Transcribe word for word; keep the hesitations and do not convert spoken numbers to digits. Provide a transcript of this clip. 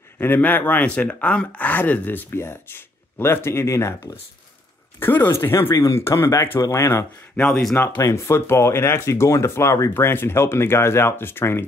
And then Matt Ryan said, I'm out of this biatch. Left to Indianapolis. Kudos to him for even coming back to Atlanta now that he's not playing football and actually going to Flowery Branch and helping the guys out this training.